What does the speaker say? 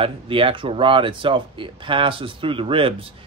The actual rod itself, it passes through the ribs.